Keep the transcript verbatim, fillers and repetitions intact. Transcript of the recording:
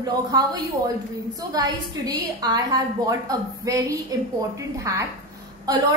Vlog. How are you all doing? So guys, today I have bought a very important hack. A lot